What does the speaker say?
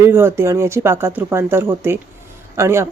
विरघळते आणि याचे पाकात रूपांतर होते आणि.